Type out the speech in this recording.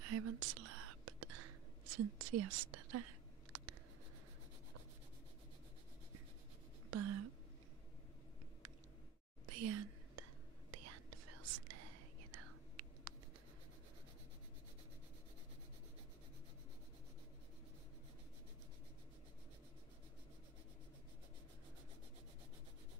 I haven't slept since yesterday, but the end feels near, you know.